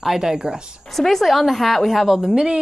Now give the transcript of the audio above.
I digress. So basically on the hat we have all the MIDI.